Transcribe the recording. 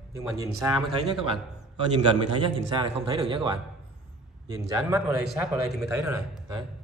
Nhưng mà nhìn xa mới thấy nhé các bạn. Nhìn gần mới thấy nhé, nhìn xa thì không thấy được nhé các bạn. Nhìn dán mắt vào đây, sát vào đây thì mới thấy rồi này. Đấy.